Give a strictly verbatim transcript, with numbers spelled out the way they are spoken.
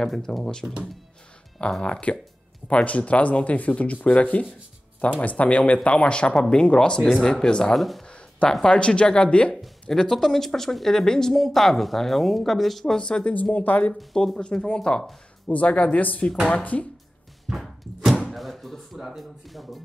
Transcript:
Então eu vou te abrir. Ah, aqui, ó. A parte de trás não tem filtro de poeira aqui, tá? Mas também é um metal, uma chapa bem grossa, bem, bem pesada. Tá? Parte de H D, ele é totalmente, praticamente, ele é bem desmontável, tá? É um gabinete que você vai ter que desmontar ele todo praticamente para montar. Ó. Os H Ds ficam aqui. Ela é toda furada e não fica bom.